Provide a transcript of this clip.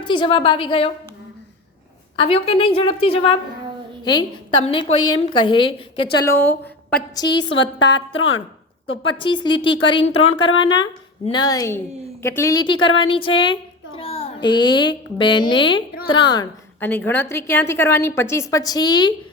ઝડપથી જવાબ આવી ગયો. આવ્યો કે નહીં ઝડપથી જવાબ? હે, તમને કોઈ એમ કહે કે ચલો 25 વત્તા 3, તો 25 લીટી કરીને 3 કરવાના? નહીં. કેટલી લીટી કરવાની છે? 1, 2 ને 3. અને ગણતરી ક્યાંથી કરવાની? 25 પછી.